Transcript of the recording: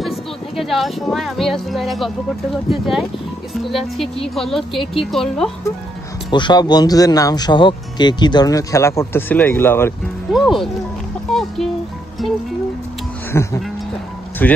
School থেকে যাওয়ার সময় আমি আর জুনাইরা গল্প করতে করতে যাই, স্কুলে আজকে কি হলো, কে কি করলো, ও সব বন্ধুদের নাম সহ কে কি ধরনের খেলা করতেছিল এগুলো আবার। Okay, thank you.